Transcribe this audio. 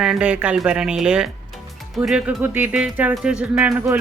കൽഭരണിയിൽ കുരുവൊക്കെ കുത്തിയിട്ട് ചതച്ച് വെച്ചിട്ടുണ്ടായിരുന്ന കോൽ.